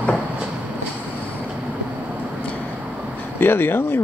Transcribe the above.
Yeah, the only